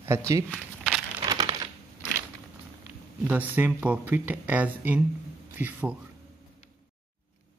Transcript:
Achieve the same profit as in before.